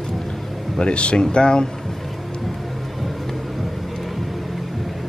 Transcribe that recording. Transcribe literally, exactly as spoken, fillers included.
Let it sink down.